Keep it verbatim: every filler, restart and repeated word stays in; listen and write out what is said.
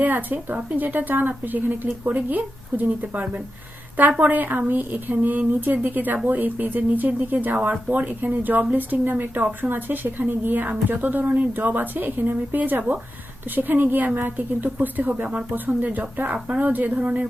আছে। তো আপনি যেটা চান আপনি সেখানে ক্লিক করে গিয়ে খুঁজে নিতে পারবেন। তারপরে আমি এখানে নিচের দিকে যাব। এই পেজের নিচের দিকে যাওয়ার পর এখানে জব লিস্টিং নামে একটা অপশন আছে, সেখানে গিয়ে আমি যত ধরনের জব আছে এখানে আমি পেয়ে যাব। তো সেখানে গিয়ে আমাকে কিন্তু খুঁজতে হবে আমার পছন্দের জবটা। আপনারাও যে ধরনের